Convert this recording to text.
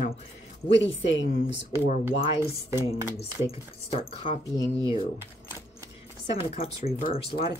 witty things or wise things. They could start copying you. Seven of Cups reversed. A lot of